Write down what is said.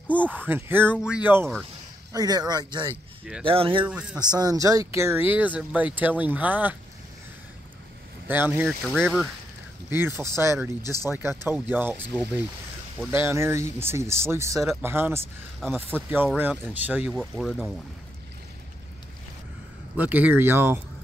Whew, and here we are. Ain't that right, Jake? Yes. Down here with my son Jake. There he is. Everybody tell him hi. We're down here at the river. Beautiful Saturday, just like I told y'all it was gonna be. We're down here. You can see the sluice set up behind us. I'm gonna flip y'all around and show you what we're doing. Look at here, y'all.